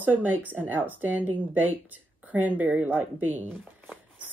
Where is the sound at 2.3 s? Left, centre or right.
Right.